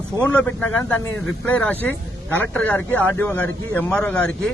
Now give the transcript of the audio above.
Phone లో పెట్టినా కానీ దాన్ని రిప్లై రాసి కలెక్టర్ గారికి, ఆర్డీఓ గారికి, ఎంఆర్ఓ గారికి.